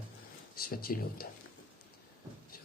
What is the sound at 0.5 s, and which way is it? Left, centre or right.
Speech, left.